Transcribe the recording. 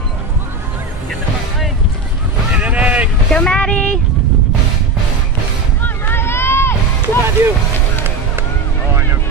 Get the front lane. Get in, egg. Go, Maddie. Go, Matthew. Oh, I know.